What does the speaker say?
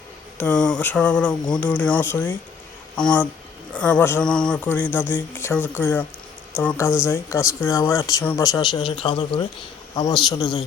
তো সকালবেলা ঘুম থেকে উঠে নামাজ পড়ি, আমার বাসা রান্না করি, দাদি খেয়াল করে তারপর কাজে যাই, কাজ করে আবার একটা সময় বাসায় আসে, এসে খাওয়া দাওয়া করে আবার চলে যাই।